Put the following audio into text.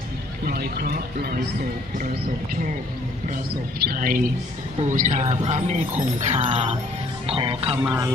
ลอยเคราะห์ลอยโศกประสบโชค ประสบชัย บูชาพระแม่คงคา ขอขมา